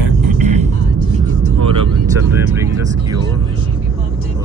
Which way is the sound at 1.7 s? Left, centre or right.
Centre.